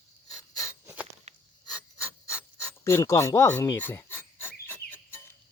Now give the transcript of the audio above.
ตื่นกล้องบ่มีดเนี่ย